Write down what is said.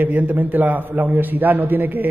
Evidentemente la universidad no tiene que